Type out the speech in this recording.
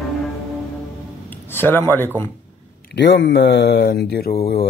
السلام عليكم. اليوم نديرو.